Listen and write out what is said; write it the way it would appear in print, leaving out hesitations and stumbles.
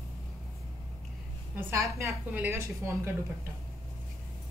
और साथ में आपको मिलेगा शिफॉन का दुपट्टा।